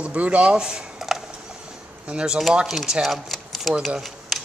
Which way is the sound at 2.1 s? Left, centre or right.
Right.